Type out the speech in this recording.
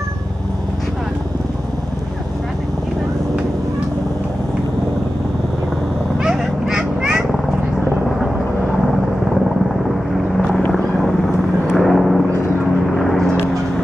(no speech)